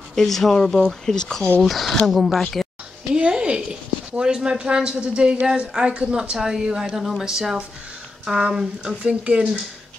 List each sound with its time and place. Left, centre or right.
0.1 s speech: centre
1.0 s speech: centre
1.6 s speech: centre
3.2 s speech: right
7.0 s speech: centre
9.0 s speech: right